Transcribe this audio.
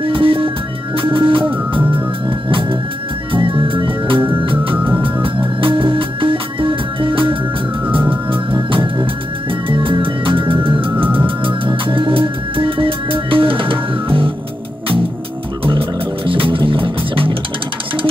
(no speech)